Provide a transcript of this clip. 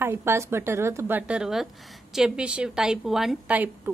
High pass Butterworth, Butterworth, Chebyshev type 1, type 2।